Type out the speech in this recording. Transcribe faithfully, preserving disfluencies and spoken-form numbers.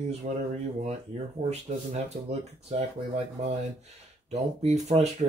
Use whatever you want. Your horse doesn't have to look exactly like mine. Don't be frustrated.